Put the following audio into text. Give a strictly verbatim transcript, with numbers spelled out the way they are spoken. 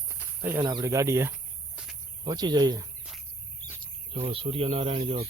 થઈ અને આપણી ગાડીએ પહોંચી જઈએ. જો સૂર્યનારાયણ જો.